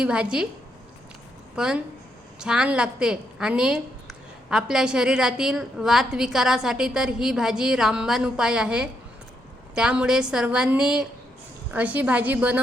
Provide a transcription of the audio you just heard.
भाजी पण छान लागते आणि आपल्या शरीरातील वातविकारासाठी तर ही भाजी रामबाण उपाय आहे. त्यामुळे सर्वांनी अशी भाजी बनव.